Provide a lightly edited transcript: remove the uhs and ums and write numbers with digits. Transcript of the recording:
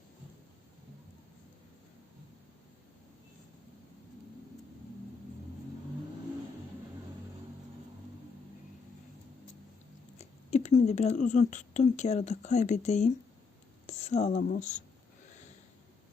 İpimi de biraz uzun tuttum ki arada kaybedeyim. Sağlam olsun.